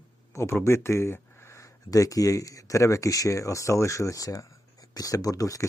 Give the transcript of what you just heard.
Обробити деякі дерева, які ще залишилися після бордовської.